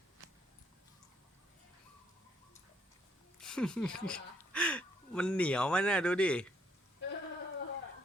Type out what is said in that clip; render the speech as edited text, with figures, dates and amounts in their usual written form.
มันเหนียวไหมเนี่ยดูดิ